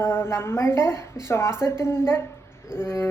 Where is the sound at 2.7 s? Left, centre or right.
Left.